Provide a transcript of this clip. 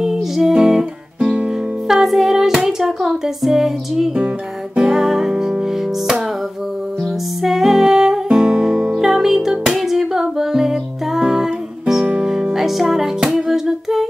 3G, fazer a gente acontecer devagar. Só você, pra me entupir de borboletas, baixar arquivos no 3.